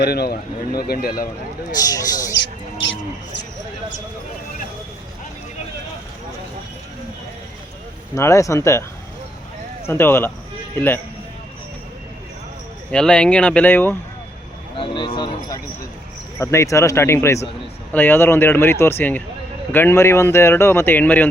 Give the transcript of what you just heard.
ಮರಿನೂ ಹೋಗೋಣ, ಹೆಣ್ಣು ಗಂಡು ಎಲ್ಲ ಹೋಗೋಣ. ನಾಳೆ ಸಂತೆ? ಸಂತೆ ಹೋಗಲ್ಲ, ಇಲ್ಲೇ. ಎಲ್ಲ ಹೆಂಗಣ್ಣ ಬೆಲೆ ಇವು? 15,000 starting price. 15,000 starting price. ಅಲ್ಲ, ಯಾವ್ದಾದ್ರು ಒಂದು ಎರಡು ಮರಿ ತೋರಿಸಿ ಹಂಗೆ. ಗಂಡು ಮರಿ ಒಂದು ಎರಡು ಮತ್ತು ಹೆಣ್ಣು ಮರಿ ಒಂದು.